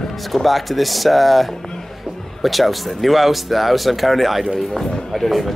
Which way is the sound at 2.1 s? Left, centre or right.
Centre.